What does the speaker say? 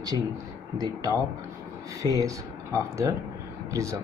The top face of the prism.